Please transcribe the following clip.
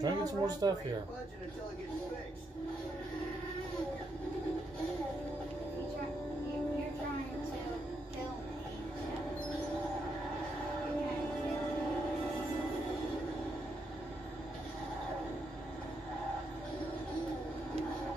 Trying to get some more stuff here. Budget until it gets fixed. You're trying to kill me. You're trying to kill me.